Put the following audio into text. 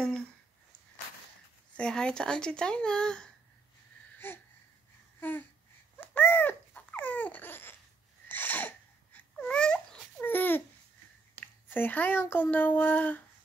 Say hi to Auntie Dinah. Say hi, Uncle Noah.